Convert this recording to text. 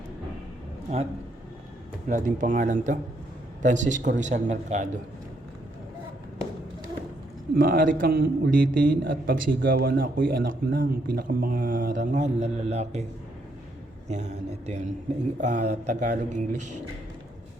At wala din pangalan to. Francisco Rizal Mercado. Maaari kang ulitin at pagsigawan na ako'y anak ng pinakamarangal na lalaki. Yan, ito yun. Tagalog English.